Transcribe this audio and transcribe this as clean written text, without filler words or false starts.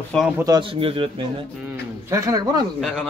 Соған фото түскім келіп жүреді менде. Чайханаға барамызбы? Чайхана.